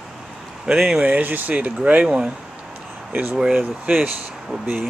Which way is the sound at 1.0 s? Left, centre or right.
Right.